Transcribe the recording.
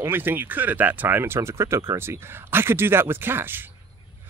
Only thing you could at that time in terms of cryptocurrency. I could do that with cash.